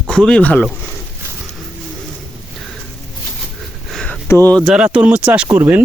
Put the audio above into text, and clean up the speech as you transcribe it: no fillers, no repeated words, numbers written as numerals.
খুবই ভালো। তো যারা তরমুজ চাষ করবেন।